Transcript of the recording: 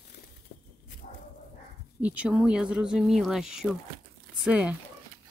І чому я зрозуміла, що це